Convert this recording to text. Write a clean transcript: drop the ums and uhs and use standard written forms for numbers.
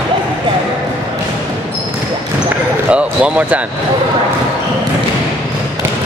Oh, one more time.